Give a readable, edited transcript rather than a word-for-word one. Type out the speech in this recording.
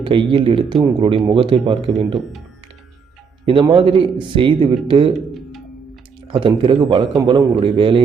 கையில் எடுத்து உங்களுடைய முகத்தை பார்க்க வேண்டும். இந்த மாதிரி செய்துவிட்டு அதன் பிறகு வழக்கம் போல் உங்களுடைய வேலையை.